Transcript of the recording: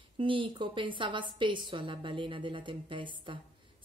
Nico pensava spesso alla balena della tempesta.